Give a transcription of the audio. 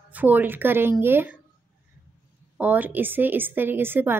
Fold करेंगे और इसे इस तरीके से बांध।